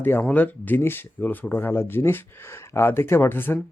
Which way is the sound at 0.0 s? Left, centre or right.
Left.